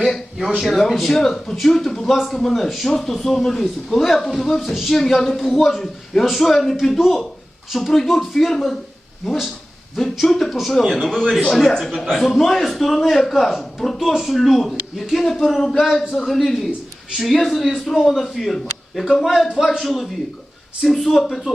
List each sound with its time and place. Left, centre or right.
0.6 s a man's voice: centre
2.5 s a man's voice: centre
4.9 s a man's voice: centre
6.7 s a man's voice: centre